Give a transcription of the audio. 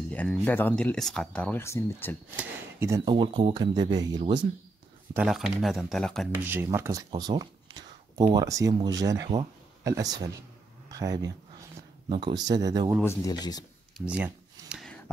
لأن من بعد غندير الإسقاط، ضروري خصني نمثل. إذا أول قوة كنبدا بها هي الوزن، انطلاقا من ماذا؟ انطلاقا من G مركز القصور، قوة راسية موجهة نحو الأسفل. Très bien. Donc أستاذ هذا هو الوزن ديال الجسم، مزيان.